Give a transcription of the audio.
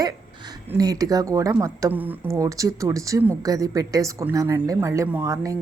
నీట్గా కూడా మొత్తం ఊడ్చి తుడిచి ముగ్గు అది పెట్టేసుకున్నానండి. మళ్ళీ మార్నింగ్.